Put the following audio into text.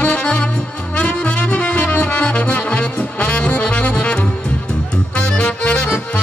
(no speech)